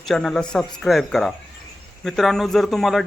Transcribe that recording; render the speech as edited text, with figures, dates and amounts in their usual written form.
चॅनलला सबस्क्राईब करा. मित्रांनो, जर तुम्हाला